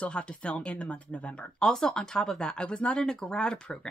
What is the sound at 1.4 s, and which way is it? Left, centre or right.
Speech, left.